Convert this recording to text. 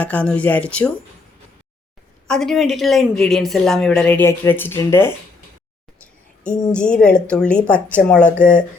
ഉണ്ടാക്കാമെന്ന് വിചാരിച്ചു. അതിന് വേണ്ടിയിട്ടുള്ള ഇൻഗ്രീഡിയൻസ് എല്ലാം ഇവിടെ റെഡിയാക്കി വെച്ചിട്ടുണ്ട്. ഇഞ്ചി, വെളുത്തുള്ളി, പച്ചമുളക്,